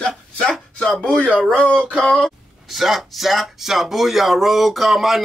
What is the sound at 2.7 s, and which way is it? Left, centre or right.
Speech, centre.